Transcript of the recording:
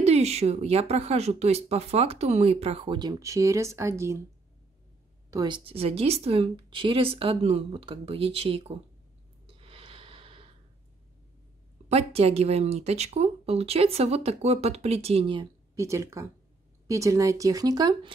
Следующую я прохожу, то есть по факту мы проходим через один. То есть задействуем через одну вот как бы ячейку. Подтягиваем ниточку. Получается вот такое подплетение, петелька. Петельная техника.